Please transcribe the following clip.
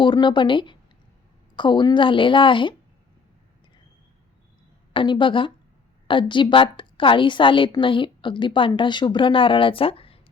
पूर्णपणे खवून झालेला आहे. आणि बघा, अजिबात काळी साल येत नाही, अगदी पांढरा शुभ्र नारळाचा.